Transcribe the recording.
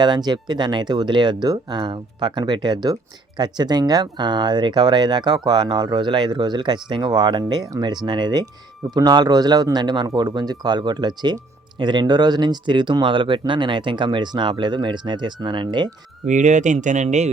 కదా అని చెప్పి దాన్ని అయితే వదిలేయొద్దు, పక్కన పెట్టేయొద్దు. ఖచ్చితంగా అది రికవర్ అయ్యేదాకా ఒక 4 రోజులు 5 రోజులు ఖచ్చితంగా వాడండి మెడిసిన్ అనేది. ఇప్పుడు 4 రోజులు అవుతుందండి మన కోడిపుంజుకి కాలుపోట్లు వచ్చి. ఇది రెండో రోజు నుంచి తిరుగుతూ మొదలుపెట్టినా నేనైతే ఇంకా మెడిసిన్ ఆపలేదు, మెడిసిన్ అయితే ఇస్తున్నానండి. వీడియో అయితే ఇంతేనండి.